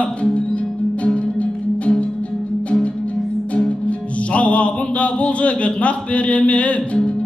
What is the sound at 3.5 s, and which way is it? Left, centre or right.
Music, left.